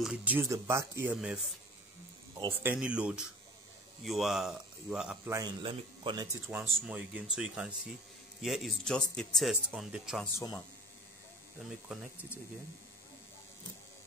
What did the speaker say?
Reduce the back EMF of any load you are applying. Let me connect it once more again so you can see. Here is just a test on the transformer. Let me connect it again.